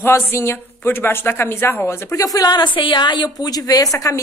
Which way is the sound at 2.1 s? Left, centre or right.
Left.